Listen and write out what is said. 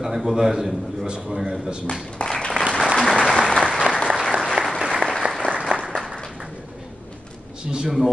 金子大臣、よろしくお願いいたします。新春の。